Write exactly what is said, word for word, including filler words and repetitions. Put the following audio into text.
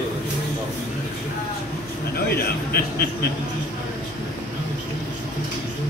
I know you don't.